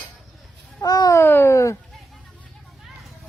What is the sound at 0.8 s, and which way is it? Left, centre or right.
Speech, left.